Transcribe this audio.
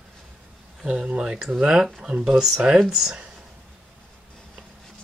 And like that on both sides.